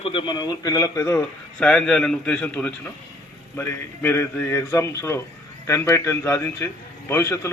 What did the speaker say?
కొద్దిగా మన ఊరు పిల్లలకు ఏదో సాయం చేయాలనే ఉద్దేశంతో వచ్చినాం. మరి మీరు ఇది ఎగ్జామ్స్లో 10/10 సాధించి భవిష్యత్తులో.